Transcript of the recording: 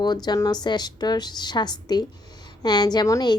ওর জন্য শ্রেষ্ঠ শাস্তি। যেমন এই।